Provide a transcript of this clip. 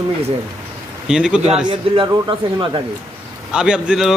হিন্দি কুদ্দুর। আবি আব্দুল্লাহ রোড আছে হিমাতারি। আবি আব্দুল্লাহ।